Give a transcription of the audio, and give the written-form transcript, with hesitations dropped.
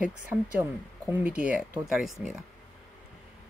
103.0mm에 도달했습니다.